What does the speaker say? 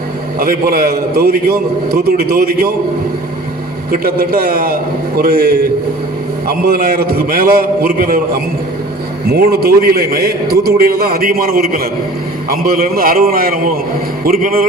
அதே போல் தொகுதிக்கும் தூத்துக்குடி தொகுதிக்கும் கிட்டத்தட்ட ஒரு 50,000த்துக்கு மேலே உறுப்பினர். 3 தொகுதியிலையுமே தூத்துக்குடியில் தான் அதிகமான உறுப்பினர். 50,000 60,000 உறுப்பினர்கள்.